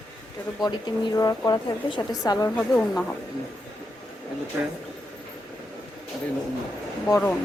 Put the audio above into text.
এটার বডিতে মিরর করা থাকবে, সাথে সালোয়ার হবে, ওড়না হবে। হলো প্যান্ট আর এলো ওড়না। বড়।